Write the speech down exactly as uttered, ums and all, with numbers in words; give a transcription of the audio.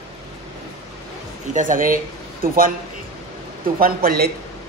इथं सगळे तुफान तुफान पडलेत.